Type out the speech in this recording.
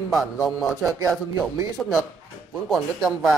Bản dòng che ke thương hiệu Mỹ xuất Nhật, vẫn còn cái tem vàng.